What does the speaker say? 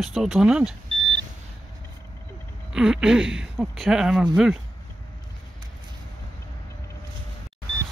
Ist da drinnen? Okay, einmal Müll.